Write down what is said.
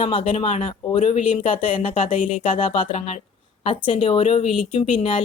മകനുമാണ് ഓരോ വിളിയും കാത്ത് എന്ന കഥയിലെ കഥാപാത്രങ്ങൾ. അച്ഛന്റെ ഓരോ വിളിക്കും പിന്നാലെ.